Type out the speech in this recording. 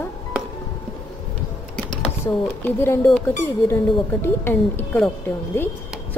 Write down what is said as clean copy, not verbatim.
So ఇది రెండు ఒకటి, ఇది రెండు ఒకటి, అండ్ ఇక్కడ ఒకటి ఉంది. సో